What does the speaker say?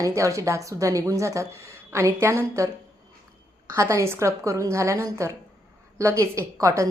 आणि त्यावरचे डागसुद्धा निघून जातात. आणि त्यानंतर हाताने स्क्रब करून झाल्यानंतर लगेच एक कॉटन.